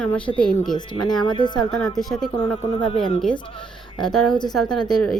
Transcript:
আমার সাথে এনগেজড, মানে আমাদের সালতানাতের সাথে কোনো না কোনোভাবে এনগেজড। তারা হচ্ছে সালতানাতের।